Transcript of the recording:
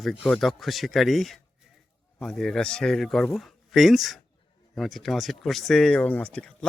অভিজ্ঞ দক্ষ শিকারী, আমাদের রাজশাহীর গর্ব প্রিন্স, এবং একটা মাছ হিট করছে এবং মাছটি কাতলা।